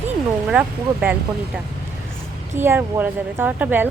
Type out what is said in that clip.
কি নোংরা পুরো ব্যালকনিটা, কি আর বলা যাবে। তাও একটা।